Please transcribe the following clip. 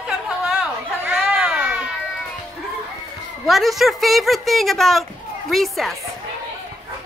Hello, hello. What is your favorite thing about recess?